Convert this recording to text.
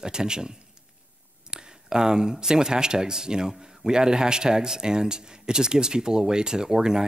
attention. Same with hashtags. You know, we added hashtags, and it just gives people a way to organize.